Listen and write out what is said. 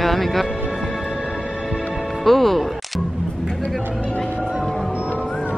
Let me go. Ooh.